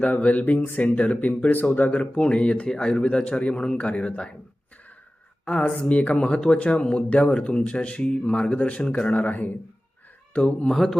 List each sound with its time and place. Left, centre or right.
0.0 s a man's voice: left
2.1 s a man's voice: left
5.6 s a man's voice: left
10.7 s speech: centre